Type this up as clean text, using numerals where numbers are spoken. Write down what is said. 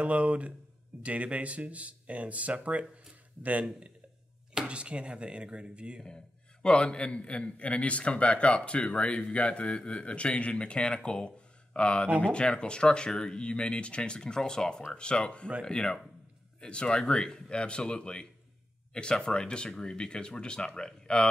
Siloed databases and separate, then you just can't have that integrated view. Yeah. Well, and it needs to come back up too, right? If you've got a change in mechanical, the mechanical structure, you may need to change the control software. So, right. You know, so I agree, absolutely, except for I disagree because we're just not ready.